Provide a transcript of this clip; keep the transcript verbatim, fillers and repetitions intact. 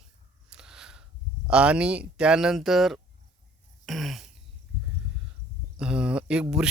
आणि त्यानंतर एक बुरशी.